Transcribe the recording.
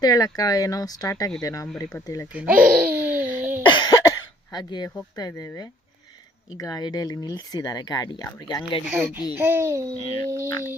27ಕ್ಕ ಏನೋ ಸ್ಟಾರ್ಟ್ ಆಗಿದೆ, ನವೆಂಬರ್ 27ಕ್ಕೇನೋ. ಹಾಗೆ ಹೋಗ್ತಾ ಇದ್ದೇವೆ. ಈಗ ಎಡೆಯಲ್ಲಿ ನಿಲ್ಲಿಸಿದ್ದಾರೆ ಗಾಡಿ. ಅವರಿಗೆ ಅಂಗಡಿಗೆ ಹೋಗಿ.